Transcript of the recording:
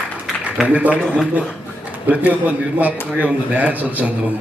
ಖಂಡಿತವಾಗ್ಲೂ ಬಂದು ಪ್ರತಿಯೊಬ್ಬ ನಿರ್ಮಾಪಕರಿಗೆ ಒಂದು ನ್ಯಾಯ ಸಲ್ಲಿಸೋದು ಒಂದು.